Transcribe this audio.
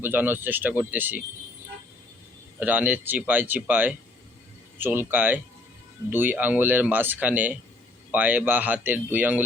বোঝানোর চেষ্টা করতেছি। রানের চিপায় চিপায় চুলকায়, দুই আঙুলের মাঝখানে, পায়ে বা হাতের দুই আঙুল।